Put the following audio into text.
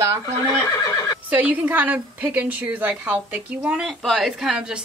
Back on it. So you can kind of pick and choose like how thick you want it, but it's kind of just